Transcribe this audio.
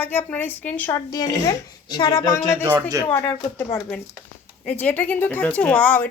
আগে আপনারা স্ক্রিনশট দিয়ে নেবেন, সারা বাংলাদেশ থেকে অর্ডার করতে পারবেন। এই যে এটা কিন্তু থাকছে, ওয়াও।